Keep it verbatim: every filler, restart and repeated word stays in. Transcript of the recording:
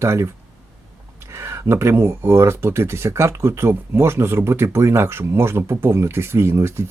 Напряму розплатитися карткою, то можна зробити по-інакшому. Можна поповнити свій інвестиційний.